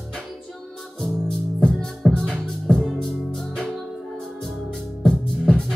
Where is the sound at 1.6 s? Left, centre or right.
Centre.